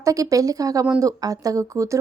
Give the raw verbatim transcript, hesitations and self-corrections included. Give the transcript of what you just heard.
అత్తకి పెళ్లి కాకముందు అత్తకు కూతురు.